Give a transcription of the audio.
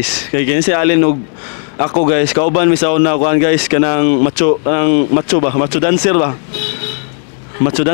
Kay kini si Allen og ako guys, kauban mi sa una kuan guys, kanang macho ba, macho dancer ba? Macho.